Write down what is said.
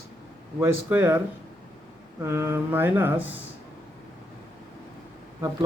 Y square minus.